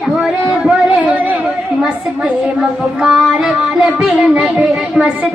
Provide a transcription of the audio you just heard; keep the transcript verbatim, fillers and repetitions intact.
भोरे भोरे मस्ते मपुकारे नबी नबी मस्त।